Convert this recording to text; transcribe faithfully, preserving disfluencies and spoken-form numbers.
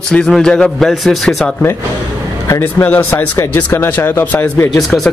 Sleeves मिल जाएगा bell sleeves के साथ में। एंड इसमें अगर साइज का एडजस्ट करना चाहे तो आप साइज भी एडजस्ट कर सकते।